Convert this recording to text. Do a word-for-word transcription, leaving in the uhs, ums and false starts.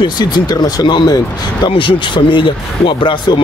Conhecidos internacionalmente. Estamos juntos, família. Um abraço.